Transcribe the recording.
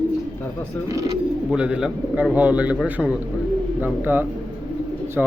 তারপর বলে দিলাম, কারো ভালো লাগলে পরে সংগ্রহ করতে পারেন। দামটা।